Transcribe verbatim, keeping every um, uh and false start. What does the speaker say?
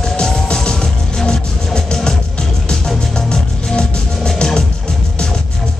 (no speech)